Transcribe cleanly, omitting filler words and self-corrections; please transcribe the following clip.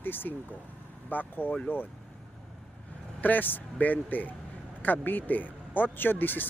5, Bacolod 3:20, Cavite 8:16.